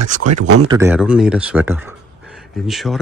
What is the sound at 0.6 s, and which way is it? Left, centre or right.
Speech, centre.